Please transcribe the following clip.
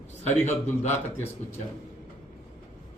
సరిహద్దుల దాకా తీసుకొచ్చారు.